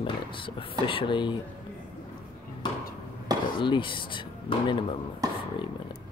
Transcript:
Minutes officially, at least minimum 3 minutes.